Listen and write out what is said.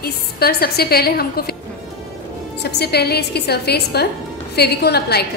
इस पर सबसे पहले इसकी सरफेस पर फेविकोल अप्लाई।